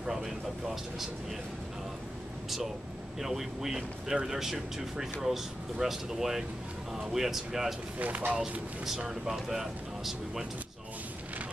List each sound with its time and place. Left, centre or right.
0.0 s speech: centre
3.2 s speech: centre
8.0 s speech: right
8.8 s speech: centre